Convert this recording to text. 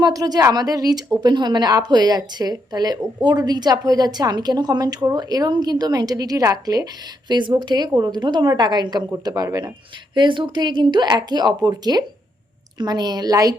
যে আমাদের rich open হয়ে মানে আপ হয়ে যাচ্ছে, তাহলে ওর রিচ আপ হয়ে যাচ্ছে, আমি কেন কমেন্ট করবো, এরম কিন্তু মেন্টালিটি রাখলে ফেসবুক থেকে কোনোদিনও তোমরা টাকা ইনকাম করতে পারবে না। ফেসবুক থেকে কিন্তু একে অপরকে মানে লাইক।